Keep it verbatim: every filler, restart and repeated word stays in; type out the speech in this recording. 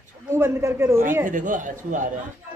मुंह बंद करके रो रही है। देखो आंसू आ रहे हैं।